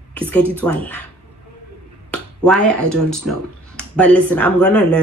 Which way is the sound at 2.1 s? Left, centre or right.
Centre.